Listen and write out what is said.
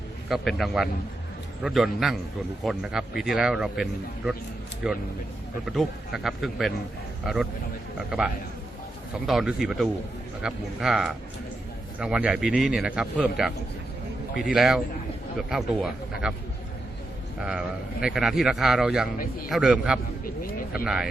ก็เป็นรางวัล รถยนต์นั่งส่วนบุคคลนะครับ ปีที่แล้วเราเป็นรถยนต์รถบรรทุกนะครับ ซึ่งเป็นรถกระบะ 2 ตอนหรือ 4 ประตูนะครับ มูลค่า รางวัลใหญ่ปีนี้เนี่ยนะครับ เพิ่มจาก ปีที่แล้วเกือบเท่าตัวนะครับ ในขณะที่ราคาเรายังเท่าเดิมครับ จำหน่าย